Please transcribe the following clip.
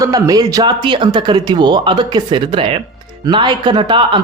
ಮೇಲ್ಜಾತಿ ಅಂತ ಕರಿತೀವೋ ಅದಕ್ಕೆ ಸೇರಿದ್ರೆ, ನಾಯಕ ನಟ.